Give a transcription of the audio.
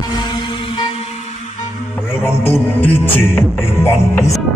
Welcome to DJ Irfan.